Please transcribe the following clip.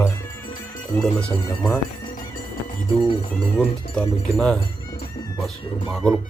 ಕೂಡಲ ಸಂಗಮ. ಇದು ಹುನಗುಂದ ತಾಲೂಕಿನ ಬಾಗಲಕೋಟೆ.